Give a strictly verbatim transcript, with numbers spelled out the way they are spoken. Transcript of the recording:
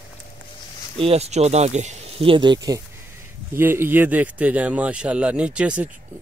A S चौदह के। ये देखें, ये ये देखते जाएं माशाल्लाह, नीचे से।